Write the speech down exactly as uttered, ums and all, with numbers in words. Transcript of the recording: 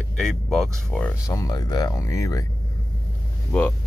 eight bucks for it, something like that on eBay. But.